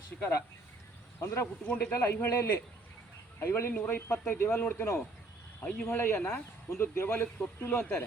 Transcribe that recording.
ಶಿಖರ ಅಂದ್ರೆ ಹುಟ್ಕೊಂಡಿದ್ದಲ್ಲ ಐಹೊಳೆಯಲ್ಲಿ. ಐಹೊಳೆ 125 ದೇವಾಲಯ ನೋಡ್ತೀವಿ ನಾವು. ಐಹೊಳೆಯನ್ನ ಒಂದು ದೇವಾಲಯ ತೊಟ್ಟಿಲು ಅಂತಾರೆ.